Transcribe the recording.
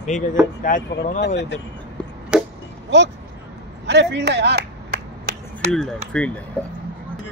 नहीं कैसे कैच पकड़ो ना वो इधर। रोक। अरे फील्ड है यार, फील्ड है, फील्ड है।